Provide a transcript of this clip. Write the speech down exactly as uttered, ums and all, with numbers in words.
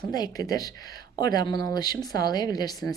Eklidir. Oradan bana ulaşım sağlayabilirsiniz.